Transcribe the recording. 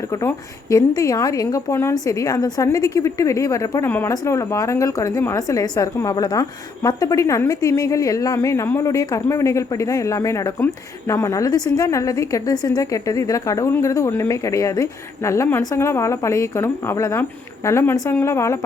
இருக்கட்டும், எந்த யார் எங்கே போனாலும் சரி, அந்த சன்னதிக்கு விட்டு வெளியே வர்றப்போ நம்ம மனசில் உள்ள பாரங்கள் குறைஞ்சு மனசு லேசாக இருக்கும், அவ்வளோதான். மற்றபடி நன்மை தீமைகள் எல்லாமே நம்மளுடைய கர்ம வினைகள் படி தான் எல்லாமே நடக்கும். நம்ம நல்லது செஞ்சால் நல்லது, கெட்டது செஞ்சால் கெட்டது. இதில் கடவுளுங்கிறது ஒன்றுமே கிடையாது. நல்ல மனுஷங்களாக வாழ பழகிக்கணும், அவ்வளோதான். நல்ல மனுஷங்களாக வாழ.